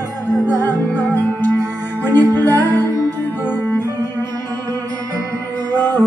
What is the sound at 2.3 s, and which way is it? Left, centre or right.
Music, right.